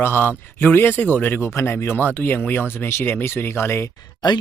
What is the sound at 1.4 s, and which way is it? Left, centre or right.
Speech, left.